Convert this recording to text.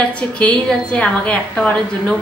যাচ্ছে, খেয়েই যাচ্ছে, আমাকে একটা বারের জন্য।